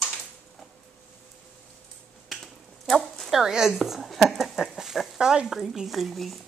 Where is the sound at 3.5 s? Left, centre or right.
Centre.